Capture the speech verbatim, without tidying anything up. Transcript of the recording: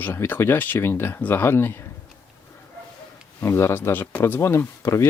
Вже відходящий він йде, загальний. От зараз навіть продзвонимо, провіримо.